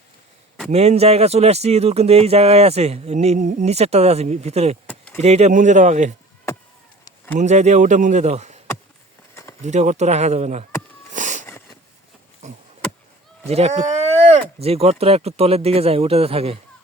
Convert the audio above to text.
Main জায়গা চলে আসছি, ইঁদুর কিন্তু এই জায়গায় আছে, নিচেরটা আছে ভিতরে। এটা এটা মুঞ্জে দাও আগে, মুঞ্জাই দিয়ে ওটা মুঞ্জে দাও, দুইটা গর্ত রাখা যাবে না। যেটা একটু, যে গর্তটা একটু তলের দিকে যায় ওটাতে থাকে।